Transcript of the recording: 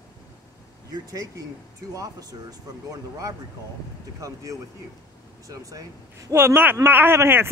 You're taking two officers from going to the robbery call to come deal with you. You see what I'm saying? Well, I haven't had